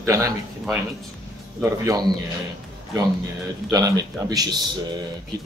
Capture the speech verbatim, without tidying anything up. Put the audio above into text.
Dynamic environment, a lot of young, uh, young, uh, dynamic, ambitious uh, people.